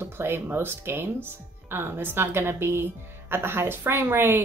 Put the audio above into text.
To play most games. It's not going to be at the highest frame rate.